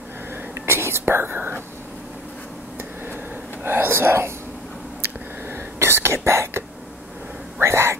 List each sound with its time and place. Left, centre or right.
0.7 s whispering: right
3.6 s speech: right
5.0 s whispering: right
7.6 s a sound: right